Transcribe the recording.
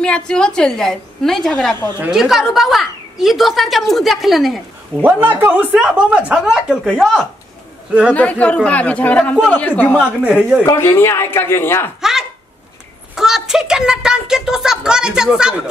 My सेहो चलि जाय, नहीं झगड़ा करू। की करू बौआ, ई दोसर के मुंह देख लेने है। वरना कहूं से अब में झगड़ा केलकै या। नहीं करू भाभी झगड़ा, हम तो ये दिमाग नहीं है ये। कगिनिया है कगिनिया। हां कथी के नटंकी तू सब करे छै सब।